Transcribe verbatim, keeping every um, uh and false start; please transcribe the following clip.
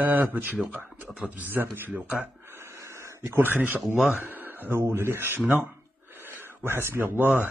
بهادشي اللي وقع، تاثرت بزاف بهادشي اللي وقع. يكون خير ان شاء الله، واللي حشمنا وحسبي الله.